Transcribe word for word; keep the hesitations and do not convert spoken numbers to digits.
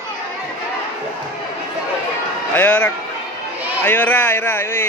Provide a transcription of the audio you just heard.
Ayo Rak. Ayo Ra, Ra,